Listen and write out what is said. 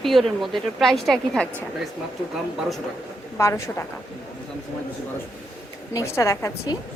পিওরের মধ্যে, এটার প্রাইসটা একই থাকছে। প্রাইস মাত্র দাম 1200 টাকা। 1200 টাকা। দাম সময় দিচ্ছি 1200 টাকা। নেক্সটটা দেখাচ্ছি।